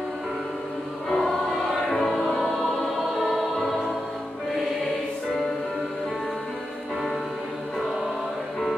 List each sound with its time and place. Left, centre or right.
1.0 s choir: centre
1.9 s music: centre
3.0 s choir: centre